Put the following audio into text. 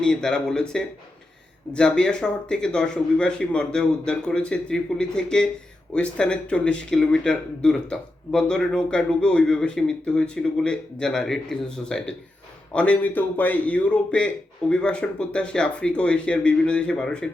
নিয়ে তারা বলেছে, জাবিয়া শহর থেকে 10 অভিবাসী মরদেহ উদ্ধার করেছে। ত্রিপোলি থেকে ওই স্থানের 40 কিলোমিটার দূরত্ব। বন্দরে নৌকা ডুবে অভিবাসী মৃত্যু হয়েছিল বলে জানায় red crescent society. অনিয়মিত উপায়ে ইউরোপে অভিবাসন প্রত্যাশী আফ্রিকা ও এশিয়ার বিভিন্ন দেশে মানুষের।